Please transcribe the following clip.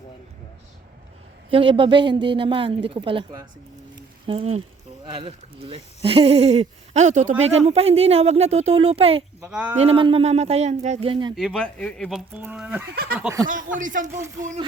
Yung iba be, hindi naman. Hindi ko pala. Klaseng ano, gulay. Ano, tutubigan mo pa? Hindi na. Wag na, tutulo pa eh. Baka Hindi naman mamamatayan kahit ganyan. Ibang puno na lang. Baka kunin isang buong puno.